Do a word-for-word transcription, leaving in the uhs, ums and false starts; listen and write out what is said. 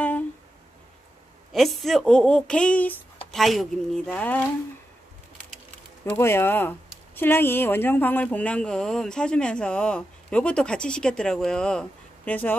에스오오케이 다육입니다. 요거요. 신랑이 원정방울 복랑금 사주면서 요것도 같이 시켰더라고요. 그래서.